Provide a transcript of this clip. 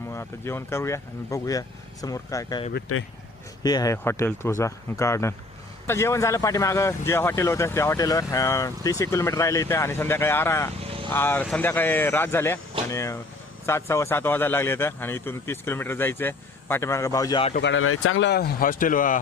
मग आता जेवण करूया आणि बघूया समोर काय काय भेटतंय. हे आहे हॉटेल तुळजा गार्डन. आता जेवण झालं. पाठीमागं जे हॉटेल होतं त्या हॉटेलवर 30 एक किलोमीटर राहिले इथं आणि संध्याकाळी रात झाल्या आणि 7, 7:15 वाजायला लागले इथं आणि इथून 30 किलोमीटर जायचं आहे. पाठीमागं भाऊजी ऑटो काढायला आहे. चांगलं हॉस्टेल.